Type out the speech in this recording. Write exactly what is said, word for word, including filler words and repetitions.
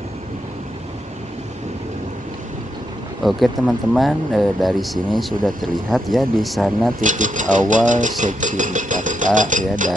Oke teman-teman, eh, dari sini sudah terlihat ya di sana titik awal seksi empat A ya.